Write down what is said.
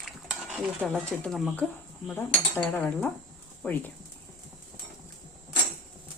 ഇത് തിളച്ചിട്ട് നമുക്ക് നമ്മുടെ മുട്ടയുടെ വെള്ളം ഒഴിക്കാം.